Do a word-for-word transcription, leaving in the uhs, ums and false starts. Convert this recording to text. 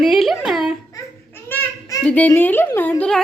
Deneyelim mi? Bir deneyelim mi? Dur.